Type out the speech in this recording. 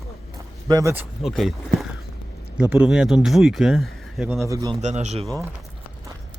BMW, ok. Dla porównania tą dwójkę, jak ona wygląda na żywo.